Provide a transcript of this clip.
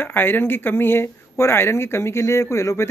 Iron की कमी है और आयरन की कमी के लिए कोई एलोपैथिक।